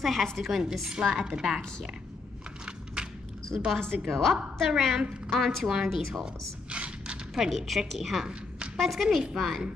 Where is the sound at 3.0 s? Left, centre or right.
Centre.